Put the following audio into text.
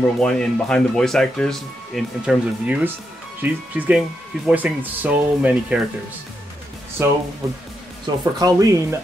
Number one in Behind the Voice Actors in terms of views. She's voicing so many characters. So for Colleen,